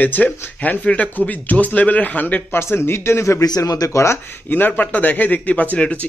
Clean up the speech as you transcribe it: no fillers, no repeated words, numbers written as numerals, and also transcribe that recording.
হয়েছে। হ্যান্ড ফিলটা খুবই জোস লেভেলের, 100% নিট ডেনিম ফেব্রিক্সের মধ্যে করা। ইনার পার্টটা দেখাই, দেখতেই পাচ্ছেন এটা হচ্ছে।